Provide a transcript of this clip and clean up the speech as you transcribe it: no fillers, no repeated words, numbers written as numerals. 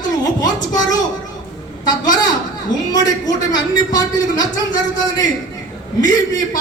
ఓర్చుకోరు. తద్వారా ఉమ్మడి కూటమి అన్ని పార్టీలకు నష్టం జరుగుతుందని మీ మీ.